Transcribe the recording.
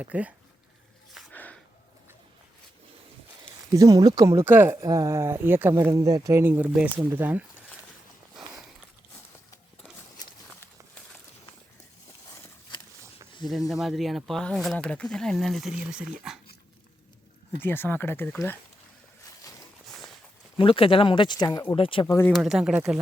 இது முழுக்க முழுக்க இயக்கம் இருந்த ட்ரைனிங் ஒரு பேஸ் ஒன்று தான். இதில் இந்த மாதிரியான பாகங்கள்லாம் கிடக்குது. இதெல்லாம் என்னென்னு தெரியல, சரியா வித்தியாசமாக கிடக்குதுக்குள்ள. முழுக்க இதெல்லாம் உடைச்சிட்டாங்க. உடைச்ச பகுதி மட்டும் தான் கிடக்கலாம்.